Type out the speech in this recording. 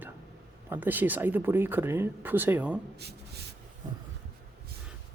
반드시 사이드 브레이크를 푸세요.